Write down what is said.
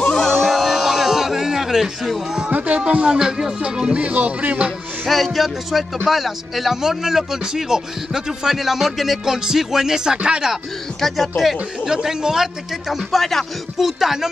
Una mierda y por eso ven agresivo. No te pongas nervioso conmigo, primo. Yo te suelto balas, el amor no lo consigo. No triunfa en el amor, viene consigo en esa cara. Cállate, yo tengo arte que te ampara. Puta, no.